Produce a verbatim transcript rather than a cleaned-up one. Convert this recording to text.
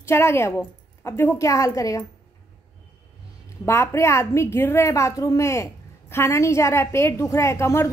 चला गया वो। अब देखो क्या हाल करेगा। बाप रे, आदमी गिर रहे हैं बाथरूम में, खाना नहीं जा रहा है, पेट दुख रहा है, कमर।